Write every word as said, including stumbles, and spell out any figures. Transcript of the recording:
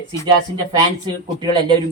സിജാസിന്റെ fans കുട്ടികളെല്ലാവരും.